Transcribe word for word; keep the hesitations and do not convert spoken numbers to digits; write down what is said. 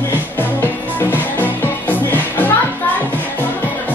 I'm not done.